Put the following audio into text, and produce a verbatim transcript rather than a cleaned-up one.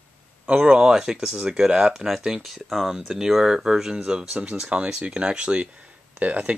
Overall, I think this is a good app, and I think um, the newer versions of Simpsons Comics, you can actually, I think.